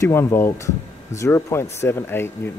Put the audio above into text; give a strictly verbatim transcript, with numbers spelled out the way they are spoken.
Fifty-one volt, zero point seven eight newton.